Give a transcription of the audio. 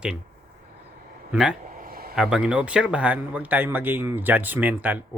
Na? Habang inoobserbahan, huwag tayong maging judgmental.